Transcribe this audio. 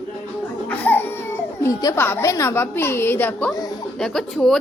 নিতে পারবে না বাপি। এই দেখো দেখো।